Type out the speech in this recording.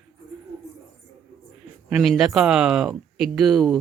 మనం ఇందాక ఎగ్.